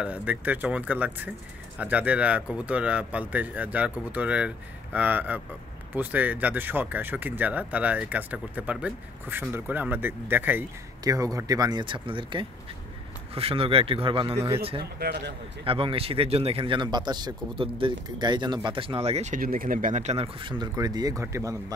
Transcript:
দেখতে চমৎকার লাগছে। আর যাদের কবুতর পালতে, যারা কবুতরের পুষতে যাদের শখ, শৌখিন যারা, তারা এই কাজটা করতে পারবেন খুব সুন্দর করে। আমরা দেখাই কীভাবে ঘরটি বানিয়েছে আপনাদেরকে। খুব সুন্দর করে একটি ঘর বানানো হয়েছে এবং শীতের জন্য এখানে যেন বাতাস, কবুতরদের গায়ে যেন বাতাস না লাগে সেজন্য এখানে ব্যানার ট্যানার খুব সুন্দর করে দিয়ে ঘরটি।